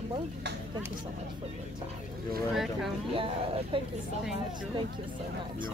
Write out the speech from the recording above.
Thank you so much for your time. You're welcome. Yeah, thank you so much. Thank you so much.